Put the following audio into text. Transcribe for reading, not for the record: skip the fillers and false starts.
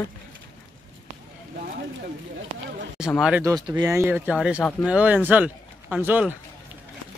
हमारे दोस्त भी हैं ये चारे साथ में। ओ अंसल अंसुल।